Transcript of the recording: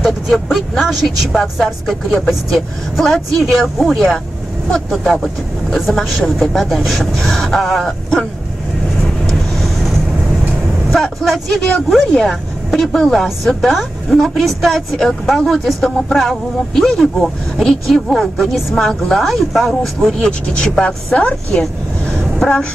Где быть нашей Чебоксарской крепости. Флотилия Гурия. Вот туда вот, за машинкой подальше. Флотилия Гурия прибыла сюда, но пристать к болотистому правому берегу реки Волга не смогла и по руслу речки Чебоксарки прошла.